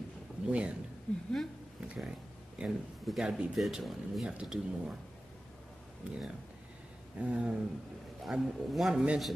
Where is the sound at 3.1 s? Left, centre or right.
Centre.